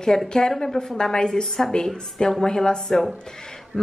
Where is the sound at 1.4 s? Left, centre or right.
Centre.